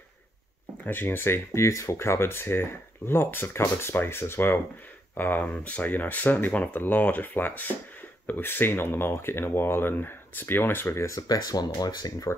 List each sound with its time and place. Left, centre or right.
0.8 s speech: left
11.1 s speech: left